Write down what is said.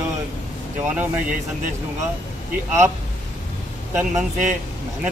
जवानों में यही संदेश दूंगा कि आप तन मन से मेहनत।